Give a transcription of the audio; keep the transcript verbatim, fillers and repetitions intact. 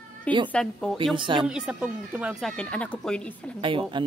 Pinsan po. Yung, pinsan. Yung isa pong tumawag sa akin, anak ko po yun, isa lang po. Ay, ano.